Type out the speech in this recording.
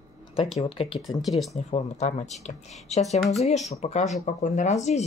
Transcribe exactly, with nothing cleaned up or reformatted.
Такие вот какие-то интересные формы томатики. Сейчас я вам взвешу, покажу, какой на разрезе.